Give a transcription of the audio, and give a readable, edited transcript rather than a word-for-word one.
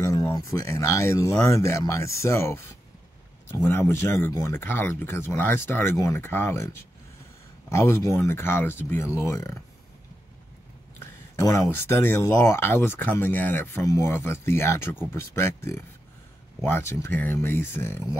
On the wrong foot. And I learned that myself when I was younger going to college, because when I started going to college, I was going to college to be a lawyer. And when I was studying law, I was coming at it from more of a theatrical perspective, watching Perry Mason,